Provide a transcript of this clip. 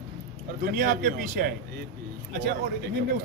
दुनिया आपके पीछे आए। अच्छा, और।